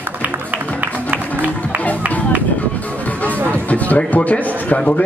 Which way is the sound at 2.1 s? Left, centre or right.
Left.